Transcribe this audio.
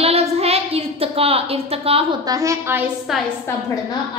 अगला लफ्ज़ है इर्तिका। इर्तिका होता है आहिस्ता आहिस्ता बढ़ना,